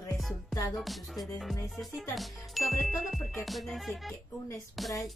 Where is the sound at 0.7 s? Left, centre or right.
Centre.